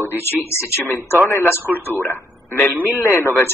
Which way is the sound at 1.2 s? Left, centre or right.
Left.